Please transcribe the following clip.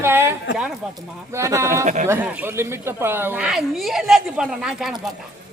கேன பாத்துமா? வேணாம், ஒரு லிமிட்ல. நான் நீ என்னது பண்ற? நான் கேன பார்த்தா.